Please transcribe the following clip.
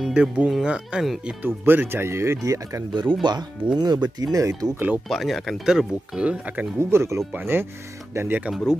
Pendebungaan itu berjaya, dia akan berubah. Bunga betina itu kelopaknya akan terbuka, akan gugur kelopaknya dan dia akan berubah.